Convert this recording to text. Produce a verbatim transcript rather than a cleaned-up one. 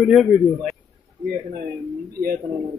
Video video ये अपना ये अपना।